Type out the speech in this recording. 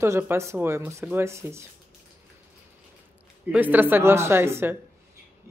Тоже по-своему, согласись. Быстро соглашайся.